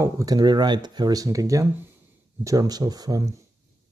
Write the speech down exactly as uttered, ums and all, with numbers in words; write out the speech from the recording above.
We can rewrite everything again in terms of um,